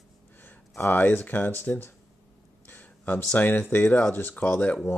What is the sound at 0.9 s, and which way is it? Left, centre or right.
Speech, left.